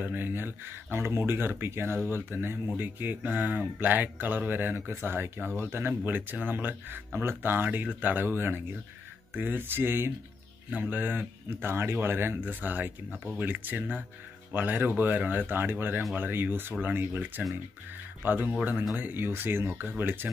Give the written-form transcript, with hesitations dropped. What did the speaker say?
പറഞ്ഞു കഴിഞ്ഞാൽ നമ്മൾ മുടി കറുപ്പിക്കാൻ, അതുപോലെ തന്നെ മുടിക്ക് ബ്ലാക്ക് കളർ വരാനൊക്കെ സഹായിക്കും. അതുപോലെ തന്നെ വെളിച്ചെണ്ണ നമ്മൾ താടിയിൽ തടവുകയാണെങ്കിൽ തീർച്ചയായും നമ്മൾ താടി വളരാൻ ഇത് സഹായിക്കും. അപ്പോൾ വെളിച്ചെണ്ണ വളരെ ഉപകാരമാണ്. അത് താടി വളരാൻ വളരെ യൂസ്ഫുള്ളാണ് ഈ വെളിച്ചെണ്ണയും. അപ്പോൾ അതും കൂടെ നിങ്ങൾ യൂസ് ചെയ്ത് നോക്കുക. വെളിച്ചെണ്ണ.